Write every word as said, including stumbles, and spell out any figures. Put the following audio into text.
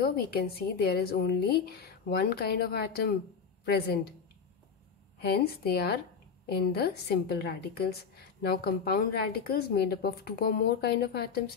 Here we can see there is only one kind of atom present. Hence they are in the simple radicals. Now compound radicals made up of two or more kind of atoms.